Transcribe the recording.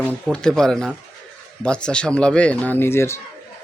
তেমন করতে পারে না, বাচ্চা সামলাবে না নিজের।